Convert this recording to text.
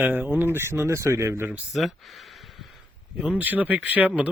Onun dışında ne söyleyebilirim size? Onun dışında pek bir şey yapmadım.